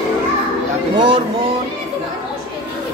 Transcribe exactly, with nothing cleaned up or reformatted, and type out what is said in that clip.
More, more.